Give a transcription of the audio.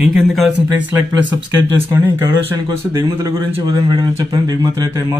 ఇంకెందుకు కావాల్సిన please like plus subscribe చేసుకోండి. ఇంకెవరో విషయానికి వస్తే దిగుమతుల గురించి ఉదయం వీడియోలో చెప్పాను. దిగుమతులు అయితే.